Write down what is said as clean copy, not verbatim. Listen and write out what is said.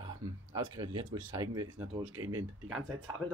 Ausgerechnet jetzt, wo ich zeigen will, ist natürlich kein Wind. Die ganze Zeit zappelt.